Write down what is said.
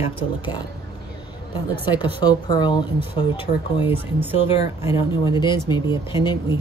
Have to look at. That looks like a faux pearl and faux turquoise and silver. I don't know what it is. Maybe a pendant. We